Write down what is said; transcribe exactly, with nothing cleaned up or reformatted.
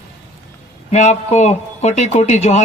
मैं आपको कोटि कोटि जोहार।